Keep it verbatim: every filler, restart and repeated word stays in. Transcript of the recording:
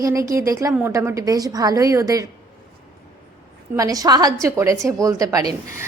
এখানে গিয়ে দেখলাম মোটামুটি বেশ ভালোই ওদের মানে সাহায্য করেছে বলতে পারেন।